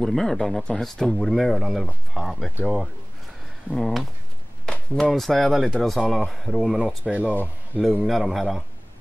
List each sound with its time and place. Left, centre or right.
0.0 s speech: centre
7.1 s speech: centre
8.0 s speech: centre